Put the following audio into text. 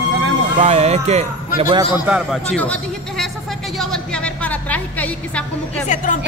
Vaya, es que les voy a contar, va, chivo. Cuando vos dijiste eso fue que yo volteé a ver para atrás y caí quizás como que...